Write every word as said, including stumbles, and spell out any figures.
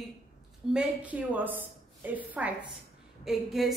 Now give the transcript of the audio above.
Main key was a fight against.